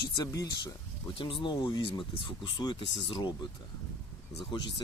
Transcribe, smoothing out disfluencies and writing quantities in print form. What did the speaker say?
Хочеться більше, потім знову візьмете, сфокусуєтесь і зробите. Захочеться.